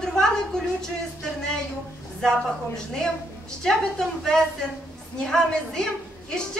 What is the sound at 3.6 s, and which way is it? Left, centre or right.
Speech, centre.